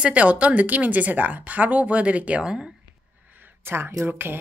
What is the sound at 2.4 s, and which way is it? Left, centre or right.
Speech, centre.